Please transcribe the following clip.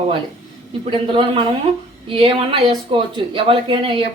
ఇప్పుడు ఇందులో మనము ఏమన్నా వేసుకోవచ్చు. ఎవరికైనా ఏ.